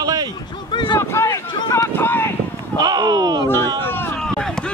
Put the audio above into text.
Oh, no!